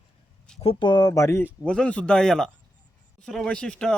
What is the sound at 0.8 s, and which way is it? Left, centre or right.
Speech, left.